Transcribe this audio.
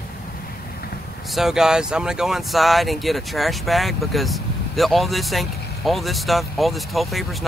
So guys, I'm gonna go inside and get a trash bag because all this toilet paper's